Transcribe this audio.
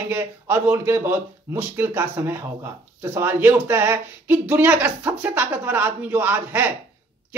और वो उनके लिए बहुत मुश्किल का समय होगा। तो सवाल ये उठता है कि दुनिया का सबसे ताकतवर आदमी जो आज है, क्या